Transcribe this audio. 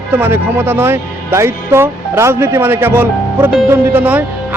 মানে ক্ষমতা নয়, দায়িত্ব। রাজনীতি মানে কেবল প্রতিদ্বন্দ্বিতা নয়।